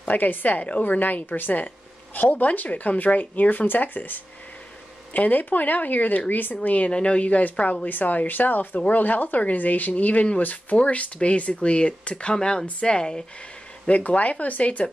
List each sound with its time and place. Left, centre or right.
0.0 s speech: left
13.8 s speech: left